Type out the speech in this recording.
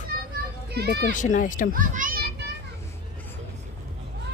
Decoration item.